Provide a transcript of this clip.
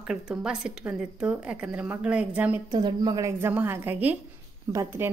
ಮಕ್ಕಳಿಗೆ ತುಂಬ ಸಿಟ್ಟು ಬಂದಿತ್ತು, ಯಾಕಂದರೆ ಮಗಳ ಎಕ್ಸಾಮ್ ಇತ್ತು, ದೊಡ್ಡ ಮಗಳ ಎಕ್ಸಾಮು. ಹಾಗಾಗಿ ಬರ್ತ್ಡೇ.